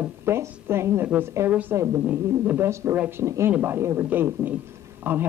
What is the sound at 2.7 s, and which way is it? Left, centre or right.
Speech, right.